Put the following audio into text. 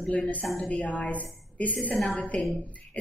Blueness under the eyes. This is another thing.